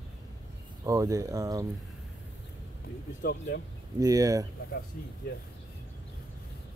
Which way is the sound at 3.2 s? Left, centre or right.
Left.